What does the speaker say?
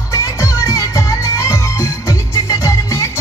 पे डोरे डाले, बीच डगर में।